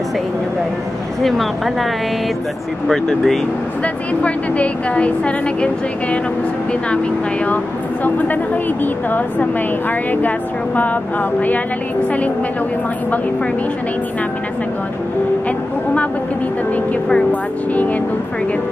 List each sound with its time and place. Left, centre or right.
1.2 s speech: centre
2.9 s speech: centre
3.8 s a woman's voice: left
7.4 s a woman's voice: left
17.1 s a woman's voice: left